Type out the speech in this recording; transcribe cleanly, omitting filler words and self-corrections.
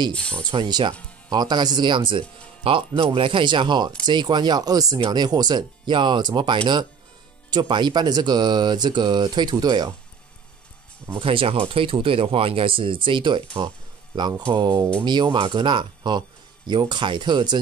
好，穿一下，好，大概是这个样子。好，那我们来看一下哈，这一关要20秒内获胜，要怎么摆呢？就摆一般的这个推图队哦。我们看一下哈，推图队的话应该是这一队哈，然后我们有马格纳哈，有凯特真。